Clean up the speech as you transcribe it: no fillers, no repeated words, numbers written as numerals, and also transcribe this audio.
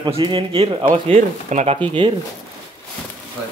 Pusingin, Kir. Awas, Kir. Kena kaki, Kir.